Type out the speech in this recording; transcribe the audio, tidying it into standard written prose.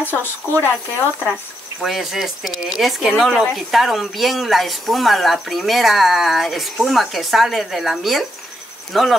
Más oscura que otras. Pues es que no lo quitaron bien la espuma, la primera espuma que sale de la miel, no lo